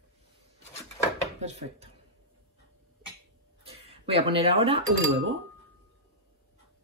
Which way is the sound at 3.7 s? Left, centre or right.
Centre.